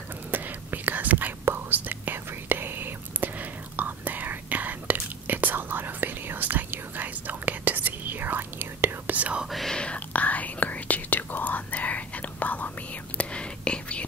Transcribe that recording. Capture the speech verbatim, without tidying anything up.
Because I post every day on there and it's a lot of videos that you guys don't get to see here on YouTube. So I encourage you to go on there and follow me if you.